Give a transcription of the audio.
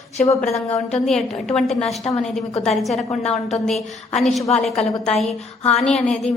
శుభప్రదంగా ఉంటుంది. ఎటువంటి నష్టం అనేది మీకు దరిచేరకుండా ఉంటుంది. అన్ని శుభాలే కలుగుతాయి. హాని అనేది.